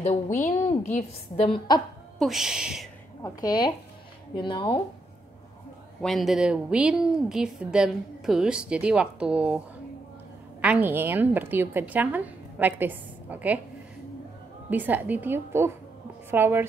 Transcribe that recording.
The wind gives them a push. Okay, when the wind give them push, jadi waktu angin bertiup kencang kan, like this, oke? Bisa ditiup tuh flowers.